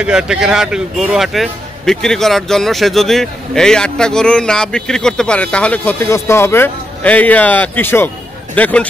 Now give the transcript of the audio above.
টেকেরহাট গরু হাটে বিক্রি করার জন্য। সে যদি এই 8টা গরু না বিক্রি করতে পারে তাহলে ক্ষতিগ্রস্ত হবে এই কৃষক। দেখুন।